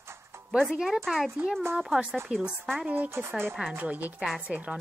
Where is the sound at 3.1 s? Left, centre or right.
Right.